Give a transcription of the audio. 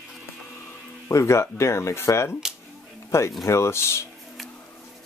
We've got Darren McFadden, Peyton Hillis,